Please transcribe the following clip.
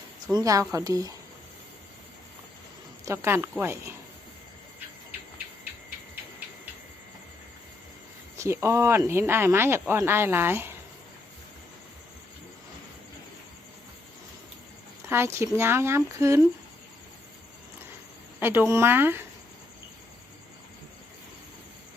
สูงยาวเขาดี เจ้าก้านกล้วย ขี้อ้อน เห็นอ้ายมาอยากอ้อนอ้ายหลาย ถ่ายคลิปยาวยามคืน ไอ้ดงมา